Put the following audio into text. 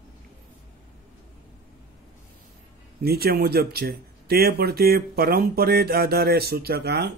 નીચે મુજબ છે. તે પરથી પરંપરિત આધારે સૂચકાંક.